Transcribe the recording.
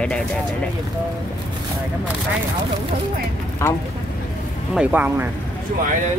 Để. Ông mì của ông nè.